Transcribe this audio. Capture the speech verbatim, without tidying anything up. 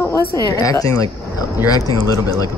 It wasn't. You're acting like you're acting a little bit like a